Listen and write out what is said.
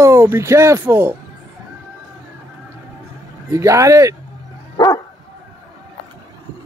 Oh, be careful. You got it?